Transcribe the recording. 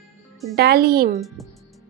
ডালিম।